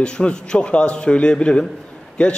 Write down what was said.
Şunu çok rahat söyleyebilirim.